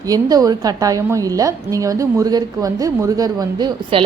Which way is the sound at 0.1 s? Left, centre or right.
Centre.